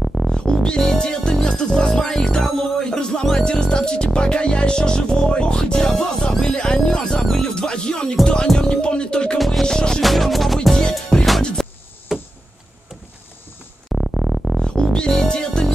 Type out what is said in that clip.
Уберите это место с глаз моих долой. Разломайте, растопчите, пока я еще живой. Бог и дьявол забыли о нем, забыли вдвоем. Никто о нем не помнит, только мы еще живем. Новый день приходит. Уберите это.